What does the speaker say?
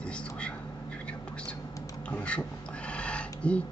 Здесь тоже чуть опустим. Хорошо. И